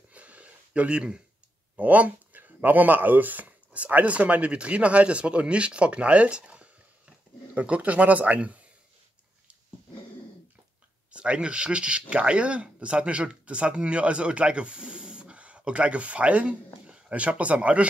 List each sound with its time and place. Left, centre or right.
0.1 s a sound: right
1.8 s speech: right
11.1 s speech: right